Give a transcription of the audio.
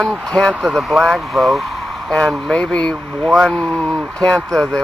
1/10 of the black vote and maybe 1/10 of the